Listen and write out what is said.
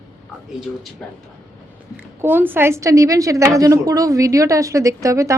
আর এই যে হচ্ছে প্যান্টটা। কোন সাইজটা নেবেন সেটা দেখার জন্য পুরো ভিডিওটা আসলে দেখতে হবে।